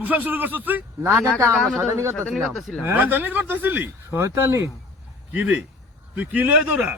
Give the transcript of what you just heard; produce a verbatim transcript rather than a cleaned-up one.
ভূষণ শুরু করছিস তুই? না কাকা, আমরা শয়তানি করতেছিলাম। শয়তানি করতেছিলি? শয়তানি। কি রে, তুই কি লয়ে দৌড়া?